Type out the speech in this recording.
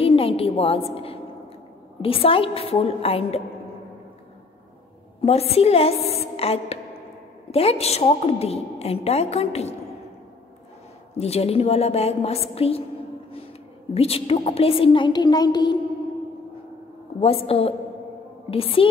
1990 was deceitful and merciless act that shocked the entire country. The Jallianwala Bagh massacre, which took place in 1919, was a deceit.